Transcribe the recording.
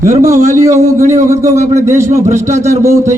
ઘરમાં વાલીઓ, હું ઘણી વખત કહું કે આપણે દેશમાં ભ્રષ્ટાચાર બહુ થઈ.